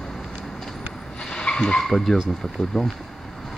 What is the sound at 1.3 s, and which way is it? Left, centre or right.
Vehicle, left.